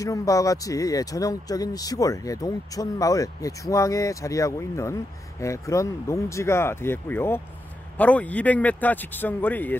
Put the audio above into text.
보시는 바와 같이 전형적인 시골 농촌 마을 중앙에 자리하고 있는 그런 농지가 되겠고요. 바로 200m 직선거리.